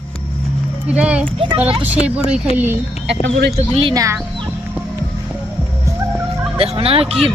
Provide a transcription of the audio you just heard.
রে, তোরা তো সেই বড়ই খাইলি, একটা বড়ই তো দিলি না। দেখো না কি।